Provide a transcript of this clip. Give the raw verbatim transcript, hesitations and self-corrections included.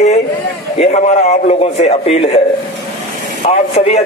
ये हमारा आप लोगों से अपील है। आप सभी।